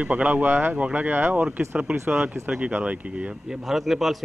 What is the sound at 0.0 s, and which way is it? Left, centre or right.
Speech, right.